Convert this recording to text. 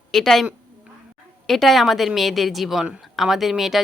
এটাই আমাদের মেয়েদের জীবন। আমাদের মেয়েটা।